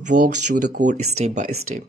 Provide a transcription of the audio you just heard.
walks through the code step by step.